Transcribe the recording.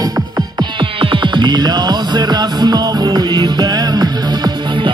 Біля озера знову ідем.